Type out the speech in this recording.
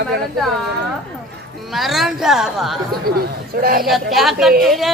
மிரண்டாவா? தேக்கத்திலே.